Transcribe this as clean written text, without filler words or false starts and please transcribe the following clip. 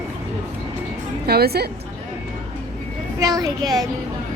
How is it? Really good.